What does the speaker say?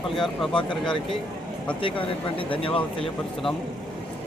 గారు ప్రభాకర్ గారికి ప్రత్యేకమైనటువంటి ధన్యవాదాలు తెలియపరుస్తున్నాము.